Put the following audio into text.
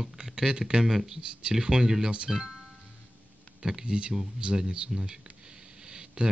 Какая-то камера, телефон являлся... Так, идите в задницу нафиг.